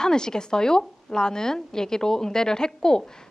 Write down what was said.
괜찮으시겠어요? 라는 얘기로 응대를 했고,